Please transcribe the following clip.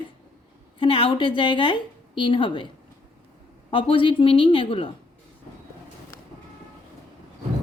এখানে আউটের জায়গায় ইন হবে। অপোজিট মিনিং এগুলো।